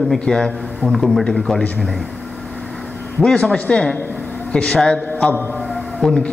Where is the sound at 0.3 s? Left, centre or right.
Centre.